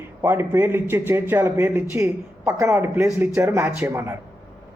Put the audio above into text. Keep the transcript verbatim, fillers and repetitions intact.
వాటి పేర్లు ఇచ్చి, చైత్యాల పేర్లు ఇచ్చి పక్కన వాటి ప్లేసులు ఇచ్చారు, మ్యాచ్ చేయమన్నారు.